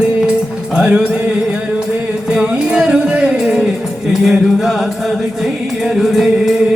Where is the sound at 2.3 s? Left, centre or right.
Centre.